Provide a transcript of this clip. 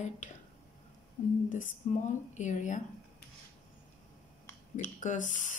In the small area because